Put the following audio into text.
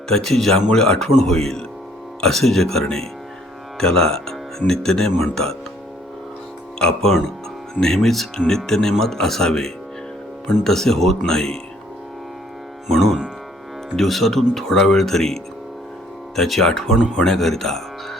त्याची ज्यामुळे आठवण होईल असे जे करणे त्याला नित्यनेम म्हणतात. आपण नेहमीच नित्यनेमात असावे, पण तसे होत नाही. म्हणून दिवसातून थोडा वेळ तरी त्याची आठवण होण्याकरिता.